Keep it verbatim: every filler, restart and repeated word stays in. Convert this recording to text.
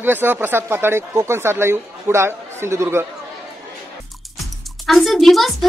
सह प्रसाद पाताडे, कोकण साद लाईव्ह, कुडाळ, सिंधुदुर्ग. आमचे दिवसभर.